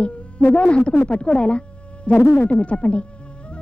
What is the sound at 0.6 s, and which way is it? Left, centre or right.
Speech, left.